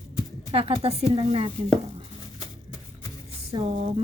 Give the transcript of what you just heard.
Kakatasin lang natin to. So,